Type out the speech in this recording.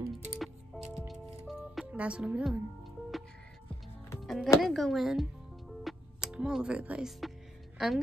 That's what I'm doing. I'm gonna go in, I'm all over the place. I'm